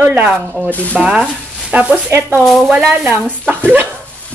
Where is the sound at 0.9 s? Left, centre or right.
Centre.